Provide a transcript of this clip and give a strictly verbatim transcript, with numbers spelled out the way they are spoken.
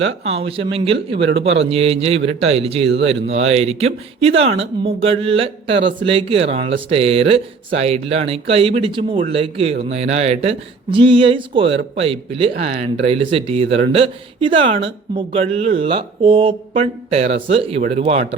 ആവശ്യമെങ്കിൽ ഇവരോട് പറഞ്ഞു കഴിഞ്ഞാൽ ഇവർ ടൈൽ ചെയ്ത് തരുന്നതായിരിക്കും. ഇതാണ് മുകളിലെ ടെറസിലേക്ക് കയറാനുള്ള സ്റ്റെയർ. സൈഡിലാണ് കൈ പിടിച്ച് മുകളിലേക്ക് കയറുന്നതിനായിട്ട് G I square പൈപ്പിൽ hand rail set ചെയ്തിട്ടുണ്ട്. ഇതാണ് മുകളിലുള്ള ഓപ്പൺ ടെറസ്. ഇവിടെ ഒരു വാട്ടർ.